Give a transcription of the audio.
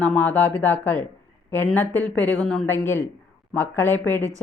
മാതാപിതാക്കൾ എണ്ണത്തിൽ പെരുകുന്നുണ്ടെങ്കിൽ മക്കളെ പേടിച്ച്.